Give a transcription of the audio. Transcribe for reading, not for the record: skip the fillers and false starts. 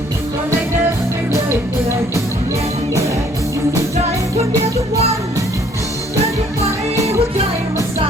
ก็เลยเดินไปเรื่อยเปื่อย อยู่ในใจคนเดียวทุกวัน เดินเข้าไปหัวใจมันสั่น